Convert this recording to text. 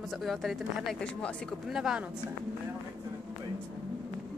Zaujal tady ten hrnek, takže mu ho asi koupím na Vánoce.